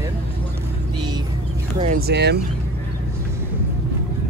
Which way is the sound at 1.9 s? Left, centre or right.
Right.